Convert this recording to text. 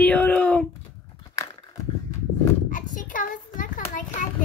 Yiyorum. Açık havasına konak hadi.